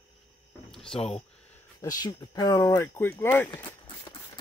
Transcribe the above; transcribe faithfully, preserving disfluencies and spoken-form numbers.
So let's shoot the panel right quick, like.